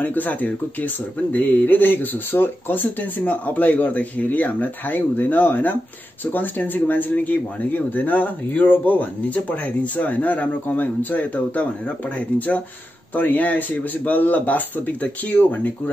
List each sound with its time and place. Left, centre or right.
0.0 s speech: left